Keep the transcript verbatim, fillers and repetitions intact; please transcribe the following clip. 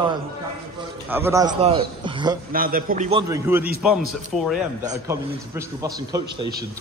Have a nice night. Now they're probably wondering who are these bums at four A M that are coming into Bristol Bus and Coach Station.